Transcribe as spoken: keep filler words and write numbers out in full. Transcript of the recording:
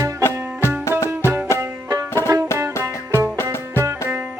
(no speech)